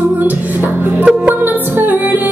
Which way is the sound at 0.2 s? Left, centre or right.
Right.